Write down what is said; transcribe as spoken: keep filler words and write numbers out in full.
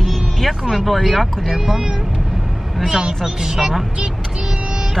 Iako mi je bilo jako lijepo, ne želim sad otići doma.